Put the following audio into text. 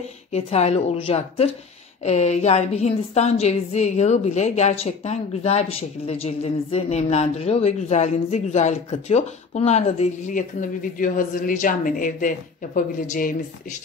Yeterli olacaktır. Yani bir Hindistan cevizi yağı bile gerçekten güzel bir şekilde cildinizi nemlendiriyor ve güzelliğinize güzellik katıyor. Bunlarla da ilgili yakında bir video hazırlayacağım ben, evde yapabileceğimiz işte.